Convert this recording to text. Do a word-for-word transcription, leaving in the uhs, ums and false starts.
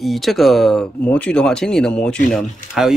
以这个模具的话，其实你的模具呢，还有一。